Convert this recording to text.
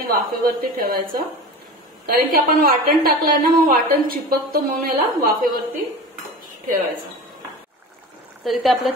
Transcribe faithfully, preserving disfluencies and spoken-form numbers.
वाफेवरती ठेवायचं, कारण की आपण वाटण टाकलंय ना, मग वाटण चिपकतो, म्हणून याला वाफेवरती ठेवायचं. तर इथे आपलं.